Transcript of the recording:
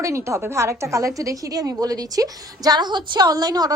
করে নিতে হবে। ভাই, আরেকটা কালার একটু দেখিয়ে দিই, আমি বলে দিচ্ছি। যারা হচ্ছে অনলাইনে অর্ডার।